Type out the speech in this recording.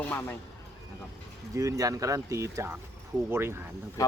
ลงมาใหม่ นะครับ ยืนยันการันตีจากผู้บริหารทางเพชร